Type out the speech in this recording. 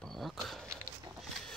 Так.